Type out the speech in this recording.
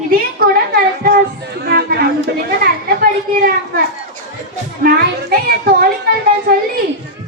இதையும் கூட கரெக்டா வாசிச்சுட்டாங்க. நம்ம பிள்ளைங்க நல்லா படிக்கிறாங்க. நான் இனிமே என் தோழிகள்ட்ட சொல்லி.